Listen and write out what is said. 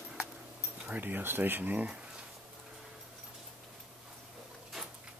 Radio station here.